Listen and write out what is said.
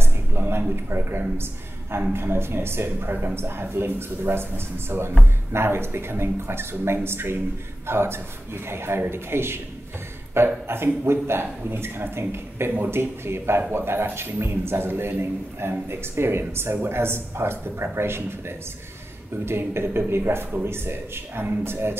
People on language programs and kind of, you know, certain programs that have links with Erasmus and so on. Now it's becoming quite a sort of mainstream part of UK higher education. But I think with that, we need to kind of think a bit more deeply about what that actually means as a learning experience. So as part of the preparation for this, we were doing a bit of bibliographical research, and